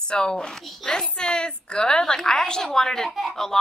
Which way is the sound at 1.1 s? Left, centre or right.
Centre.